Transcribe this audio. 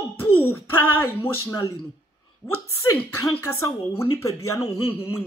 Bu paa emotionally no, wote nka nkasa wɔ wo nipadua ne wo honhom mu.